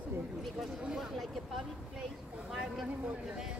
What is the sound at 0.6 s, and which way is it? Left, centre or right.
Speech, centre.